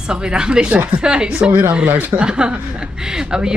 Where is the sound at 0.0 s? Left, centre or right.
Centre.